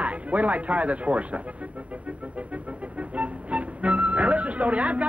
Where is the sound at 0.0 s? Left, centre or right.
Right.